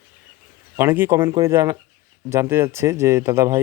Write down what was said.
অনেকেই কমেন্ট করে জানতে যাচ্ছে যে দাদা ভাই।